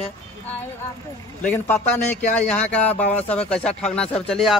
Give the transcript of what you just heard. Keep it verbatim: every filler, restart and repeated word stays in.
आए आते हैं। लेकिन पता नहीं क्या यहाँ का बाबा साहब कैसा ठगना सब। चलिए आप।